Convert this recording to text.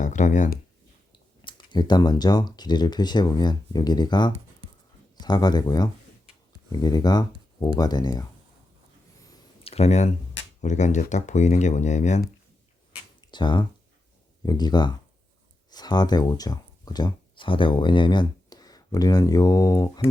그러면 일단 먼저 길이를 표시해 보면 이 길이가 4가 되고요. 이 길이가 5가 되네요. 그러면 우리가 이제 딱 보이는 게 뭐냐면, 자, 여기가 4대 5죠. 그죠? 4대 5. 왜냐면 우리는 요 한